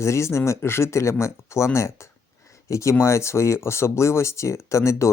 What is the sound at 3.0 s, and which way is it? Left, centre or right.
Speech, left.